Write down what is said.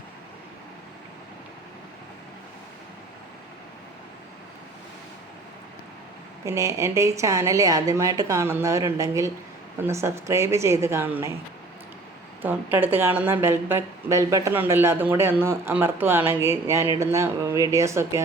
പിന്നെ എന്റെ ഈ ചാനൽ ആദ്യമായിട്ട് കാണുന്നവരുണ്ടെങ്കിൽ ഒന്ന് സബ്സ്ക്രൈബ് ചെയ്ത് കാണണേ. തൊട്ടടുത്ത് കാണുന്ന ബെൽ ബട്ടൺ ഉണ്ടല്ലോ, അതും കൂടെ ഒന്ന് അമർത്തുവാണെങ്കിൽ ഞാനിടുന്ന വീഡിയോസൊക്കെ.